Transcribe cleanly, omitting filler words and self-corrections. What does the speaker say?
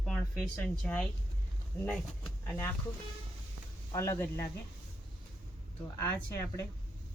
પણ ફેશન જાય નહીં અને આખું અલગ જ લાગે. તો આ છે આપણે.